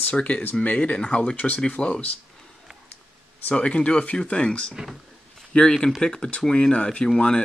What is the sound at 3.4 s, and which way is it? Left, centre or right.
Speech, left.